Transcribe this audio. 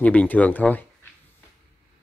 Như bình thường thôi.